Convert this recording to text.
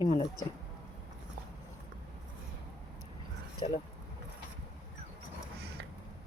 মনে হচ্ছে। চলো।